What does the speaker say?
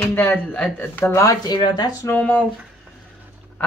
In the light area, that's normal.